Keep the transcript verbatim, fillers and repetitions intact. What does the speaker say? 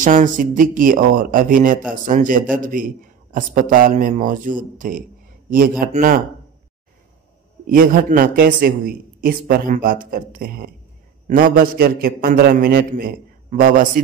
ज़ीशान सिद्दीकी और अभिनेता संजय दत्त भी अस्पताल में मौजूद थे। ये घटना ये घटना कैसे हुई, इस पर हम बात करते हैं। नौ बजकर के पंद्रह मिनट में बाबा।